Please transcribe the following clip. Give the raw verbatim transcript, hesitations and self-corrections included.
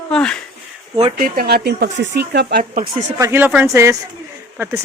Ah, worth it ang ating pagsisikap at pagsisipag. Hello, Francis. Pati.